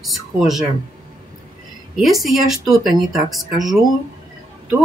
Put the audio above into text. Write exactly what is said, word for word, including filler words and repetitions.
схожи. Если я что-то не так скажу, то